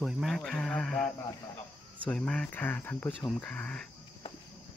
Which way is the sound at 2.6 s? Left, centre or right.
Left.